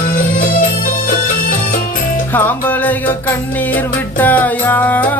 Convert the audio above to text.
ஆம்பளைக கண்ணீர் விட்டாயா?